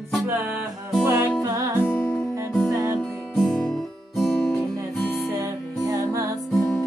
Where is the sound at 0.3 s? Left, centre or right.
Right.